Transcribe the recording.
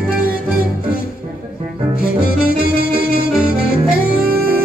(no speech)